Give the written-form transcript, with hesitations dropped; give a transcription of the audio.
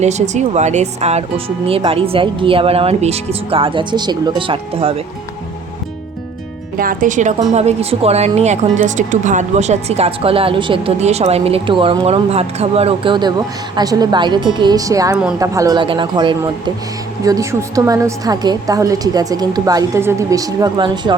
এসেছি, ওআরএস আর ওষুধ নিয়ে বাড়ি যাই, গিয়ে আবার আমার বেশ কিছু কাজ আছে, সেগুলোকে সারতে হবে। রাতে সেরকমভাবে কিছু করার নেই, এখন জাস্ট একটু ভাত বসাচ্ছি, কাঁচকলা আলু সেদ্ধ দিয়ে সবাই মিলে একটু গরম গরম ভাত খাবো আর ওকেও দেবো। আসলে বাইরে থেকে এসে আর মনটা ভালো লাগে না ঘরের মধ্যে। যদি সুস্থ মানুষ থাকে তাহলে ঠিক আছে, কিন্তু বাড়িতে যদি বেশিরভাগ মানুষই